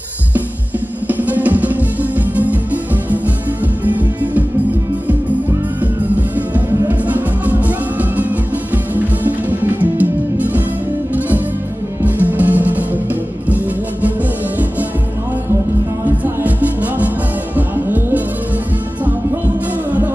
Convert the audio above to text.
น้อยอกน้อยใจร้องไห้ตาเธอ เจ้าคง